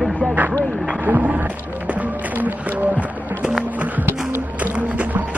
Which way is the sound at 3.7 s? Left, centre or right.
Right.